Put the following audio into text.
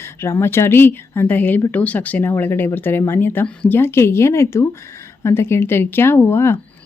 ರಾಮಾಚಾರಿ ಅಂತ ಹೇಳ್ಬಿಟ್ಟು ಸಕ್ಸೇನಾ ಒಳಗಡೆ ಬರ್ತಾರೆ. ಮಾನ್ಯತಾ, ಯಾಕೆ, ಏನಾಯಿತು ಅಂತ ಕೇಳ್ತಾರೆ. ಕ್ಯಾ ಹುವಾ?